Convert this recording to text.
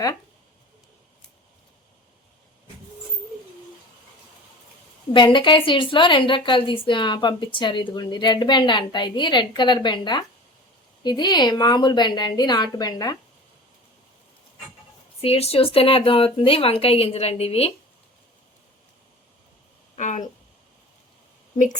బెండకాయ సీడ్స్లో రెండు రకాలు పంపించారు. ఇదిగోండి, రెడ్ బెండ అంట ఇది, రెడ్ కలర్ బెండ. ఇది మామూలు బెండ అండి, నాటు బెండ. సీడ్స్ చూస్తేనే అర్థమవుతుంది, వంకాయ గింజలు అండి ఇవి. అవును, మిక్స్.